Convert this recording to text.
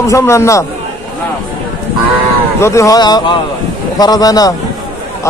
কম সম নেন না, যদি হয় পারা যায় না।